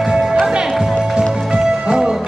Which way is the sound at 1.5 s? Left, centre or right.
Right.